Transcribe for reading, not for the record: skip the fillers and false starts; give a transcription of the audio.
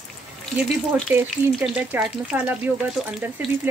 ये भी बहुत टेस्टी, इनके अंदर चाट मसाला भी होगा तो अंदर से भी।